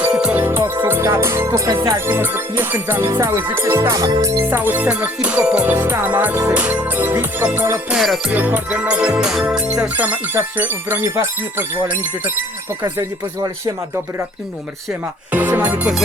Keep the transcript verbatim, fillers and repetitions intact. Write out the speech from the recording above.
Hip-hopowców, tak, pokazali, może jestem z wami całe życie sztama. Całą sceną hip-hopową, sztama z disco polo pero, trio nowe wiem. Cały sztama i zawsze w bronie was nie pozwolę, nigdy tak pokazać nie pozwolę. Siema, dobry rap i numer, siema, siema, nie pozwolę.